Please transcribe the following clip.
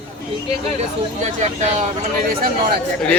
তিনটে সবুজ আছে, একটা মানে রেশন নর আছে।